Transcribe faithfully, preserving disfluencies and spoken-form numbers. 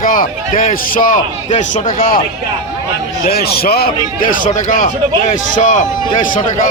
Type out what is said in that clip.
তেইশশো তেইশশো টাকা, তেইশশো তেইশশো টাকা, তেইশশো তেইশশো টাকা।